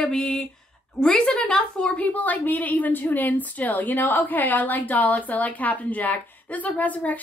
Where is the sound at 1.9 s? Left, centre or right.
Left.